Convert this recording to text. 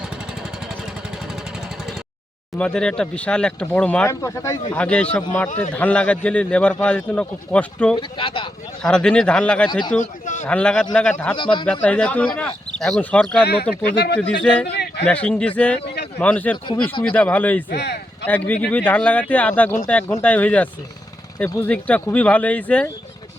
আমাদের একটা বিশাল একটা বড় মাঠ। আগে এইসব মাঠে ধান লাগাতে গেলে লেবার পাওয়া যেত না, খুব কষ্ট। সারাদিনই ধান লাগাইতে হইতো, ধান লাগাতে লাগাতে হাত মাত ব্যথা হয়ে যেত। এখন সরকার নতুন প্রযুক্তি দিছে, মেশিন দিছে, মানুষের খুবই সুবিধা ভালো হয়েছে। এক বিঘি বিঘি ধান লাগাতে আধা ঘন্টা এক ঘন্টায় হয়ে যাচ্ছে। এই প্রজেক্টটা খুবই ভালো হয়েছে।